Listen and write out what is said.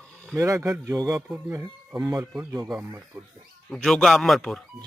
मेरा घर जोगापुर में है, अमरपुर, जोगा अमरपुर में। जोगा अमरपुर।